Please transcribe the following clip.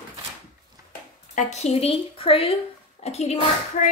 A cutie crew, a cutie mark crew.